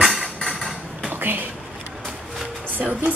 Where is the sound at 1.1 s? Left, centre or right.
Right.